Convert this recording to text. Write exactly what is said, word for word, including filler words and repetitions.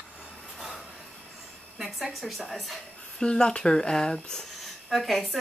Next exercise. Flutter abs. Okay, so